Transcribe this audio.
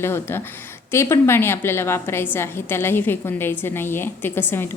होतं, ते पण पाणी आपल्याला वापरायचं आहे, त्यालाही फेकून द्यायचं नाही आहे. ते कसं मी.